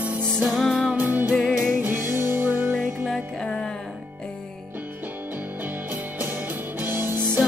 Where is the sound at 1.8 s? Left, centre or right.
Right.